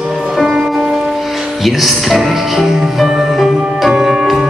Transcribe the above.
Я стряхиваю пепел.